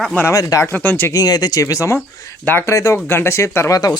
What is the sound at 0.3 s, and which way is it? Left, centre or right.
Speech, left.